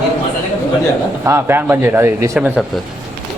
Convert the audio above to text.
Fan బంద్ చేయండి, అది disturbance వస్తుంది.